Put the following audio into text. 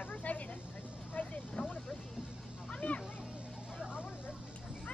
Tyson, I want a birthday.